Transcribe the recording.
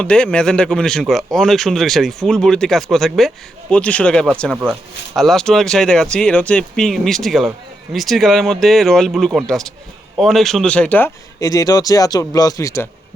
মধ্যে magenta combination করা, অনেক সুন্দর একটা শাড়ি, ফুল বডিতে কাজ করা থাকবে, 2500 টাকায় পাচ্ছেন আপনারা। আর লাস্ট ওয়ান একটা শাড়ি দেখাচ্ছি, এটা হচ্ছে পিঙ্ক মিষ্টি কালার, মিষ্টির কালারের মধ্যে royal blue contrast, অনেক সুন্দর শাড়িটা। এই যে এটা হচ্ছে আঁচল ব্লাউজ পিসটা।